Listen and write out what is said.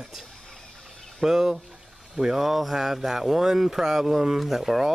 Well, we all have that one problem that we're all